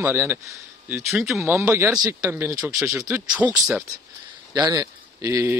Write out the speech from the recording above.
Var yani. Çünkü Mamba gerçekten beni çok şaşırtıyor. Çok sert. Yani.